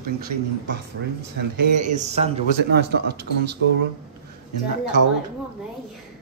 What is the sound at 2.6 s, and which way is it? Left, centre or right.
Speech, right.